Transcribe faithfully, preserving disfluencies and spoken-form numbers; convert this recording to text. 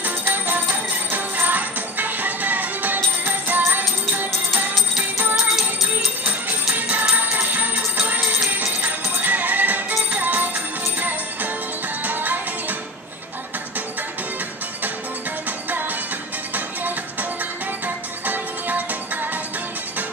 ده أنا برضه ساعات بحنان، مرة زعل مرة نسينا عيني، مش كده على حاله كل الأوقات. ده تعبني لما عيني أطبطب ودلع، يا يقول أنا اتغيرت عليه.